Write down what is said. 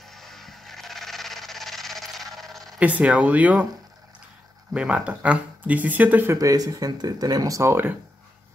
Ese audio me mata. Ah, 17 FPS, gente, tenemos ahora.